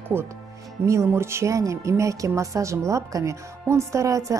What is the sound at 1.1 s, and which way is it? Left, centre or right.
Speech, right.